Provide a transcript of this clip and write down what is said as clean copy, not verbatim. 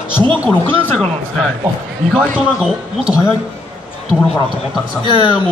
小学校6年生からなんですね。はい。あ、意外となんかもっと早いところかなと思ったんですが。いやいや、も。